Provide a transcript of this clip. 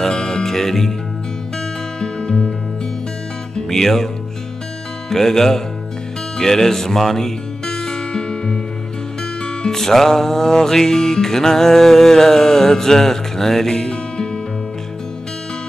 Քերի։ Մի օր կգաք գերեզմանից, ծաղիկները ձեռքներիդ։